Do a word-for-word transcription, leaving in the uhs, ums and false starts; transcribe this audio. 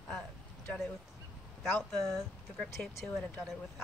Uh, done it with, without the, the grip tape to it. I've done it without.